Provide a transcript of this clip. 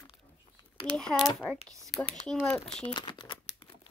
We have our squishy mochi.